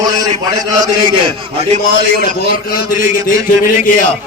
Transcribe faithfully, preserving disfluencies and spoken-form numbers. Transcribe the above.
പടക്കളത്തിലേക്ക്, അടിമാലിയുടെ പോർക്കളത്തിലേക്ക് തേച്ചു മിനുക്കിയ.